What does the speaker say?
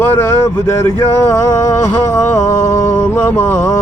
Varıp dergaha ağlama.